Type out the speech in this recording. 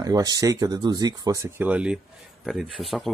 Eu achei que eu deduzi que fosse aquilo ali. Pera aí, deixa eu só colocar.